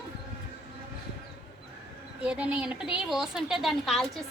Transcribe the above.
ఏదైనా ఇనపది ఓసుంటే దాన్ని కాల్చేసి.